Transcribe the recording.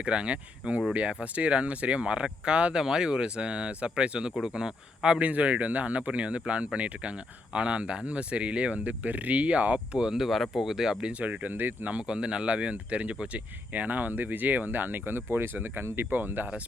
இருக்கிறாங்க. இவங்களுடைய first year ஆனிவர்சரியை மறக்காத மாதிரி ஒரு சர்ப்ரைஸ் வந்து கொடுக்கணும் அப்படின்னு சொல்லிட்டு வந்து அன்னபூர்ணி வந்து பிளான் பண்ணிகிட்டு இருக்காங்க. ஆனால் அந்த ஆனிவர்சரியிலே வந்து பெரிய ஆப்பு வந்து வரப்போகுது அப்படின்னு சொல்லிட்டு வந்து நமக்கு வந்து நல்லாவே வந்து தெரிஞ்சு போச்சு. ஏன்னா வந்து விஜயை வந்து அன்னைக்கு வந்து போலீஸ் வந்து கண்டிப்பாக வந்து அரெஸ்ட்.